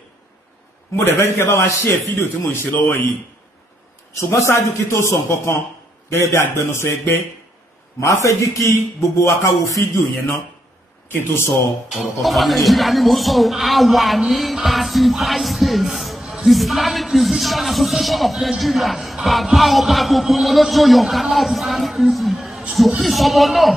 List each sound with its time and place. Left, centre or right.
1.0 s a man's voice: left
4.4 s a man's voice: left
11.9 s speech: centre